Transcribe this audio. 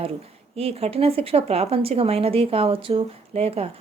ఈ కఠిన శిక్ష ప్రాపంచికమైనది కావచ్చు, లేక.